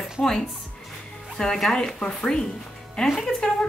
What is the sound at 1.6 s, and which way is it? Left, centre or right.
Speech, centre.